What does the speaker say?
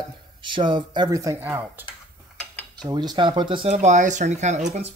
Shove everything out. So we just kind of put this in a vise or any kind of open